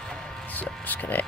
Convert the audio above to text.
So I'm just gonna